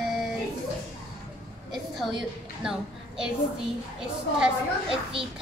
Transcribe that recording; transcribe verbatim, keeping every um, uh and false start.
It's Toyota, no, it's the it's test it's the.